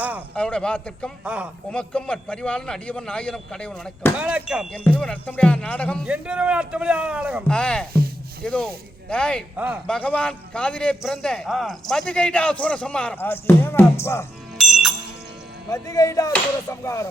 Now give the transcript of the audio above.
அவருடைய வாத்திற்கும் உமக்கும் பரிவாளன் அடியவன் நாயனம் கடைவன் வணக்கம். வணக்கம். என் பெருவன் அர்த்தமுடையாத நாடகம். என்று அர்த்தமுடையாத நாடகம். ஏதோ பகவான் காதிலே பிறந்த மதுகைடாசுர சம்ஹாரம். அப்பா மதுகைடாசுர சம்ஹாரம்.